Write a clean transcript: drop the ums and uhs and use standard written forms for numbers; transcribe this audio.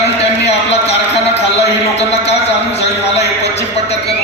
त्यांनी आपला कारखाना खाल्ला, ही लोकांना का जाणून झाली? मला हे पश्चिम पट्ट्यातल्या.